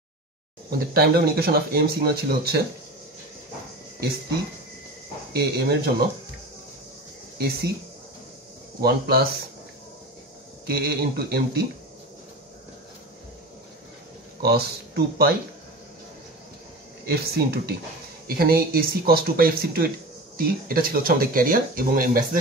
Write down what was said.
আমাদের time domain equation of AM signal ছিল হচ্ছে ST AM এর জন্য AC 1 plus K A into MT cos 2 pi FC into T। এখানে AC cos 2 pi FC into T, এটা ছিল হচ্ছে আমাদের ক্যারিয়ার এবং এই মেসেজের।